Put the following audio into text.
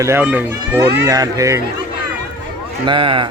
แล้วหนึ่งผลงานเพลง น่า